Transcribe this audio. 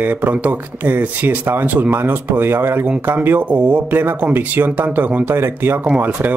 De pronto, si estaba en sus manos, podía haber algún cambio, o hubo plena convicción tanto de Junta Directiva como de Alfredo.